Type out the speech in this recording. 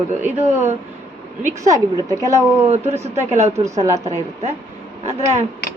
ಇದು ಮಿಕ್ಸ್ ಆಗಿಬಿಡುತ್ತೆ. ಕೆಲವು ತುರಿಸುತ್ತೆ, ಕೆಲವು ತುರಿಸಲ್ಲ, ಆ ಥರ ಇರುತ್ತೆ. ಆದರೆ.